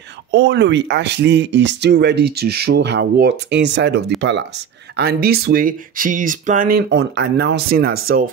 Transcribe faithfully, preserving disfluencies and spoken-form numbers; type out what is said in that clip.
Olori Ashley is still ready to show her worth inside of the palace, and this way she is planning on announcing herself.